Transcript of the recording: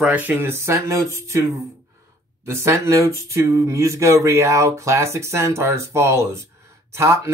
Refreshing. The scent notes to Musgo Real Classic Scent are as follows. Top